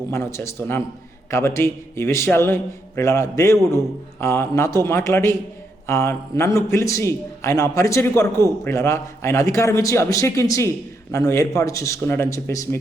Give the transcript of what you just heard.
మనం చేస్తున్నాను. కాబట్టి ఈ విషయాల్ని ప్రియులారా, దేవుడు నాతో మాట్లాడి నన్ను పిలిచి ఆయన పరిచర్య కొరకు ప్రియులారా ఆయన అధికారం ఇచ్చి అభిషేకించి నన్ను ఏర్పాటు చేసుకున్నాడని చెప్పేసి మీకు.